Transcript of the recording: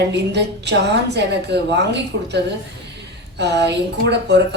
And இந்த chance எனக்கு வாங்கி கொடுத்தது என் கூட பிறக்க.